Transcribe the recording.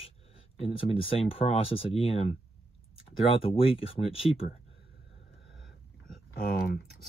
And it's going to be the same process again. Throughout the week, it's going to get cheaper.